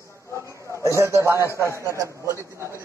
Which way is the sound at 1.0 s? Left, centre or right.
Right.